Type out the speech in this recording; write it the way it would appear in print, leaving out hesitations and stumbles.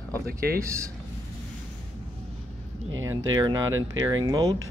of the case, and they are not in pairing mode.